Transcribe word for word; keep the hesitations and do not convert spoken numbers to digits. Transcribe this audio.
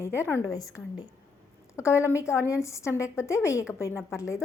అయితే రెండు వేసుకోండి. ఒకవేళ మీకు ఆనియన్స్ ఇష్టం లేకపోతే వేయకపోయినా పర్లేదు.